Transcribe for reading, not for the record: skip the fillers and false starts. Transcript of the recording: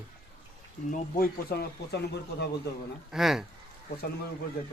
90 95-এর কথা বলতে হবে না। হ্যাঁ। 95-এর উপর যেতে।